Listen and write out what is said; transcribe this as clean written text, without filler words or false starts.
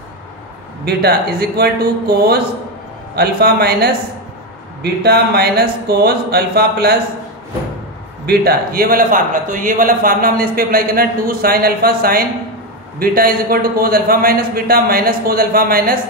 Beta is equal to cos alpha minus beta minus cos alpha plus beta, ये वाला formula. तो ये वाला फार्मूला हमने इस पे अप्लाई करना है, 2 sine alpha sine beta is equal to cos alpha minus beta minus cos alpha minus।